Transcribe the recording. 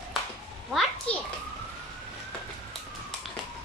Warkje.